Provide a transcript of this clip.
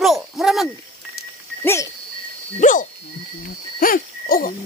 Bro, mura mag ni bro. Ha? Oh.